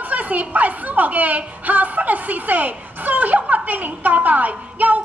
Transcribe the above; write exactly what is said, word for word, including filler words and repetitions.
说是拜师学艺，下生的时势，需向我丁宁交代，要。